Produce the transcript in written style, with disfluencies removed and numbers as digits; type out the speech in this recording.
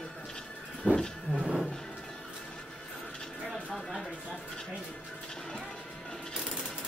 Care about the public library stuff. It's crazy.